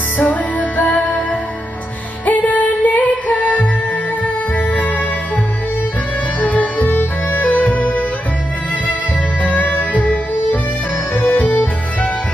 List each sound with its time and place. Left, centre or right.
0.2 s music: left
2.2 s music: left
6.4 s music: left
9.4 s music: left